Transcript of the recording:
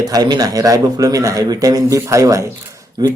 Thiamine आहे, riboflavin आहे, vitamin B5 आहे.